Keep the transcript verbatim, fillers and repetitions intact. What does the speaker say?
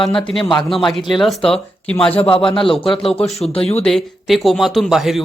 तिने मागणं मागितलेलं असतं की माझ्या बाबांना लवकरात लवकर शुद्ध येऊ दे, ते कोमातून बाहेर येऊ.